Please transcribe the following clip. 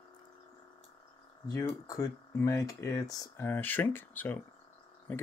You could make it shrink, so make